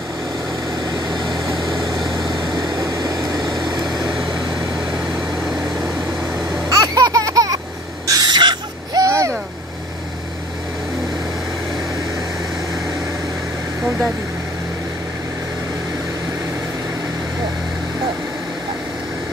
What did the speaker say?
Adam. Call Daddy.